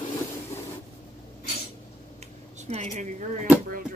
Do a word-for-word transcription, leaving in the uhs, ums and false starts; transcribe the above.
So now you have your very own Braille.